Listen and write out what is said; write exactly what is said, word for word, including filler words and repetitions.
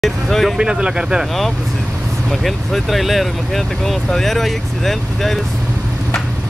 Soy... ¿Qué opinas de la carretera? No, pues imagínate, soy trailero, imagínate cómo está. Diario hay accidentes, diario.